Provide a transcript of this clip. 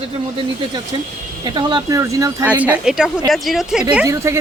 এর মধ্যে নিতে চাচ্ছেন, এটা হলো আপনার অরিজিনাল থাইল্যান্ডের। এটা হচ্ছে 0 থেকে 0 থেকে।